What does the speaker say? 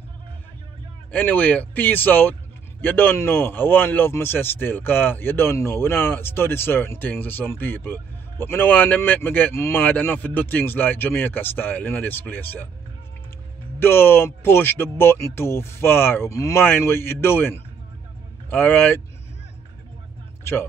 Anyway, peace out. Yuh done know. A one love mi seh still, cause yuh done know. We nah study certain things with some people. But mi nuh want dem mek mi get mad and haffi do things like Jamaica style inna dis place yah. Don't push the button too far. Mind what you're doing. Alright? Ciao.